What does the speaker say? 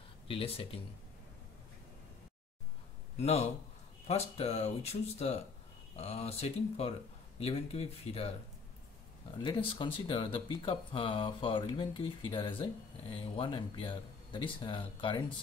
relay setting. Now first we choose the setting for 11 kV feeder. Let us consider the pickup for 11 kV feeder as a 1 ampere, that is current.